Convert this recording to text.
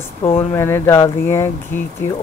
Spoon मैंने डाल दिए हैं घी के।